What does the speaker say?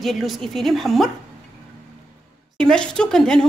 ديال اللوز effilé محمر. كما شفتوا كندهنهم.